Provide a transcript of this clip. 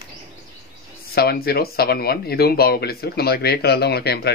7071. இதுவும் பாகுபலி சில்க். இந்த மாதிரி கிரே கலரில் உங்களுக்கு எம்ப்ராய்டரி.